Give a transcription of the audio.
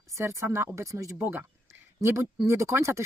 serca na obecność Boga. Nie, bo nie do końca też.